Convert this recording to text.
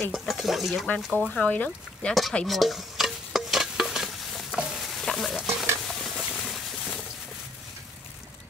ទឹកជ្រលក់ដែលយើងបានកូរហើយហ្នឹងណា ត្រីមាន់ចាក់មក។